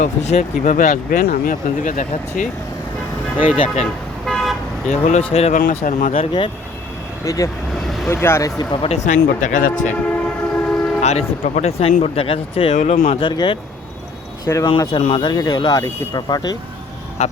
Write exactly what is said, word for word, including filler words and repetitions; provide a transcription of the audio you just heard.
অফিসে কিভাবে আসবেন আমি আপনাদেরকে দেখাচ্ছি। এই দেখেন, এ হলো শেরে বাংলা স্যার মাজার গেট। এই যে ওই যে আর AC property signboard দেখা যাচ্ছে, আর AC property signboard দেখা যাচ্ছে। এ হলো মাজার গেট, শেরে বাংলা স্যার মাজার গেট। এ হলো আর এসি প্রপার্টি।